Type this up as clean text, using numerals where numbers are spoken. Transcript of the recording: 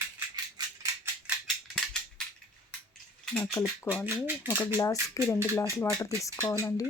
బాగా కలుపుకోవాలి. ఒక గ్లాస్కి 2 గ్లాసులు వాటర్ తీసుకోవాలండి.